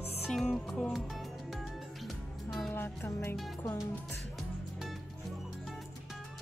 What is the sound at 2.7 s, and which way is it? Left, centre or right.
Music, left.